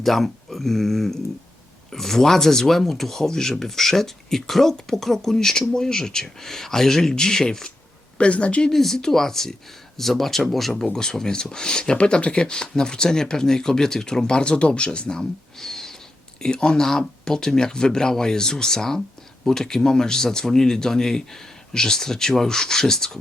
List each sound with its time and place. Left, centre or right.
0.0 s speech: centre
8.2 s speech: left
8.7 s speech: centre
16.4 s speech: left